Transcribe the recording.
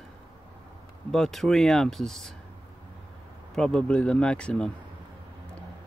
About 3 amps is probably the maximum.